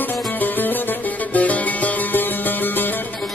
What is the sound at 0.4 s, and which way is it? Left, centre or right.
Music, left.